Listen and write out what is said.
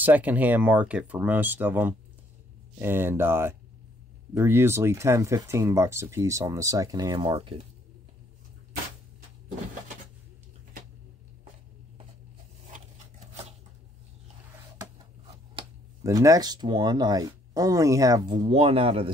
Secondhand market for most of them. And they're usually 10, 15 bucks a piece on the secondhand market. The next one, I only have one out of the